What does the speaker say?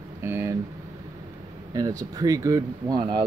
And it's a pretty good one. I